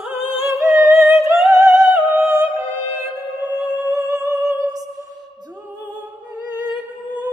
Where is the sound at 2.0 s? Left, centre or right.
Centre.